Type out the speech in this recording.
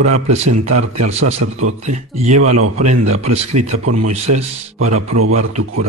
A presentarte al sacerdote, lleva la ofrenda prescrita por Moisés para probar tu corazón.